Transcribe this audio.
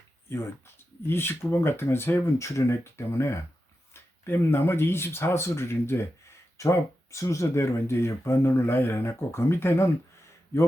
요 29번 같은 건 세 번 출연했기 때문에 뺀 나머지 24수를 이제 조합 순서대로 이제 번호를 나열해 놨고, 그 밑에는 요.